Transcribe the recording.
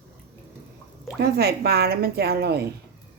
ถ้าใส่ปลาแล้วมันจะอร่อย